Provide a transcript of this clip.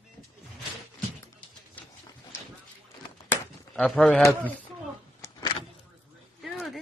I probably have to. Dude,